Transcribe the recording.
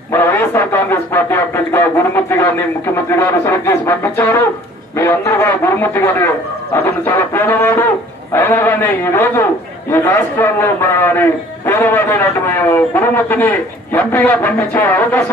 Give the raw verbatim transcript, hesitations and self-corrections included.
మన వైఎస్ఆర్ కాంగ్రెస్ పార్టీ అభ్యర్థిగా గురుమూర్తి గారిని ముఖ్యమంత్రి గారు సెలెక్ట్ చేసి పంపించారు. మీరందరూ కూడా గురుమూర్తి గారు అతను చాలా పేదవాడు అయినా కానీ ఈ రోజు ఈ రాష్ట్రాల్లో మన పేదవాడైనటువంటి గురుమూర్తిని ఎంపీగా పంపించే అవకాశం.